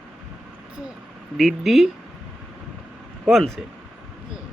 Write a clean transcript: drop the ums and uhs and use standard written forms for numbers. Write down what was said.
દીદી કોણ છે?